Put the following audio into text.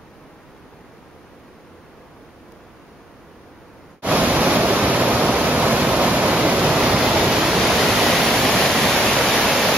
(no speech)